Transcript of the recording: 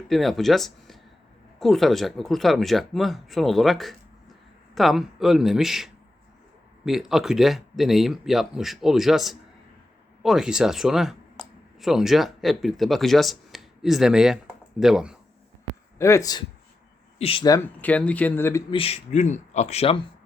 Yükleme yapacağız. Kurtaracak mı, kurtarmayacak mı? Son olarak tam ölmemiş bir aküde deneyim yapmış olacağız. 12 saat sonra sonuca hep birlikte bakacağız. İzlemeye devam. Evet, işlem kendi kendine bitmiş dün akşam.